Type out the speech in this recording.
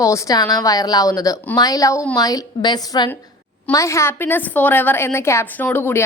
പോസ്റ്റാണ് വൈറലാവുന്നത്. "My love, my best friend, my happiness forever" എന്ന ക്യാപ്ഷനോട് കൂടിയാണ്.